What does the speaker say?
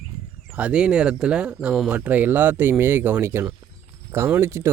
அதே நேரத்தில் நம்ம மற்ற எல்லாத்தையுமே கவனிக்கணும். கவனிச்சுட்டு.